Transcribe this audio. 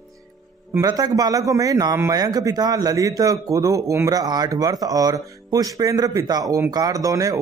मृतक बालकों में नाम मयंक पिता ललित कुदो उम्र 8 वर्ष और पुष्पेंद्र पिता ओमकार दोने